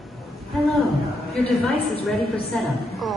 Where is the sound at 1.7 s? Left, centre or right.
Centre.